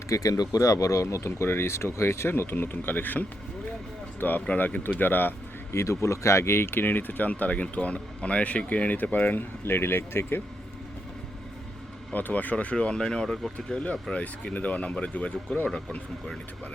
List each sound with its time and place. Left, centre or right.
0.1 s speech: left
5.7 s speech: left
9.6 s speech: left
12.1 s speech: left; by 13.3 s centre
13.8 s speech: left